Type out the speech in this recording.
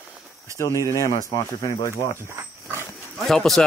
I still need an ammo sponsor if anybody's watching. Help us out.